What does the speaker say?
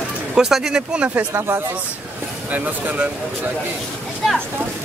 Κωνσταντίνε, πού να θες να βάτσεις; Ναι, ενός καλό ένα κουτσάκι.